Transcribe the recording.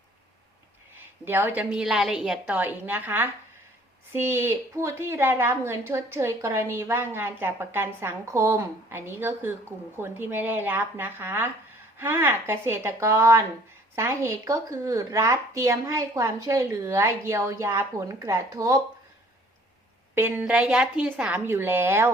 เดี๋ยวจะมีรายละเอียดต่ออีกนะคะ 4. ผู้ที่ได้รับเงินชดเชยกรณีว่างงานจากประกันสังคม อันนี้ก็คือกลุ่มคนที่ไม่ได้รับนะคะ 5. เกษตรกร สาเหตุก็คือรัฐเตรียมให้ความช่วยเหลือเยียวยาผลกระทบ เป็นระยะที่ 3 อยู่แล้ว